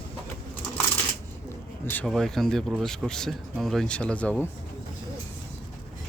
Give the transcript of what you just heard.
সবাই এখান দিয়ে প্রবেশ করছে, আমরা ইনশাল্লাহ যাব।